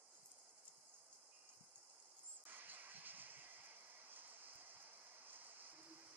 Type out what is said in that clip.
(no speech)